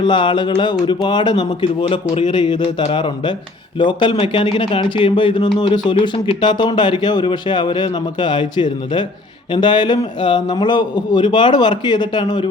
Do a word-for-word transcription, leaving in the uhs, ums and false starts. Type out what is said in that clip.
ആളുകൾ ഒരുപാട് നമുക്കിതുപോലെ കൊറിയർ ചെയ്ത് തരാറുണ്ട്. ലോക്കൽ മെക്കാനിക്കിനെ കാണിച്ചു കഴിയുമ്പോൾ ഇതിനൊന്നും ഒരു സൊല്യൂഷൻ കിട്ടാത്തതുകൊണ്ടായിരിക്കാം ഒരുപക്ഷെ അവർ നമുക്ക് അയച്ചു തരുന്നത്. എന്തായാലും നമ്മൾ ഒരുപാട് വർക്ക് ചെയ്തിട്ടാണ് ഒരു.